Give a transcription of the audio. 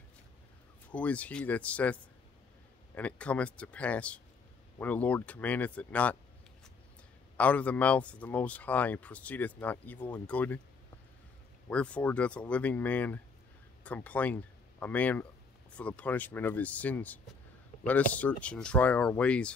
Who is he that saith, and it cometh to pass, when the Lord commandeth it not? Out of the mouth of the Most High proceedeth not evil and good. Wherefore doth a living man complain, a man for the punishment of his sins? Let us search and try our ways.